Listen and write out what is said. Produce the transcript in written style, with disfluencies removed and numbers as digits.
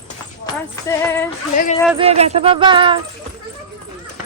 আস্তে, লেগে যাবে, ব্যথা বাবা।